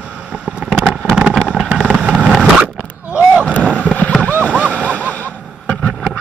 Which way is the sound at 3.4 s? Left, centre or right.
Left.